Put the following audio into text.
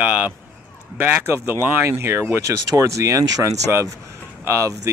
back of the line here, which is towards the entrance of